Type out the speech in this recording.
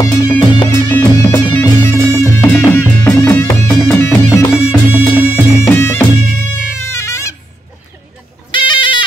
(no speech)